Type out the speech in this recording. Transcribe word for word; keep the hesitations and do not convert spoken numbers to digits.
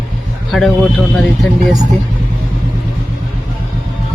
हाडं गोठवणारी थंडी असते.